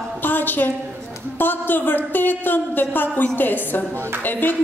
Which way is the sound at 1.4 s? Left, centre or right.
Left.